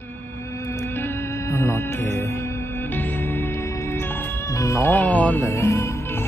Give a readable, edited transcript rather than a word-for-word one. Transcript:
Nó kì nó là.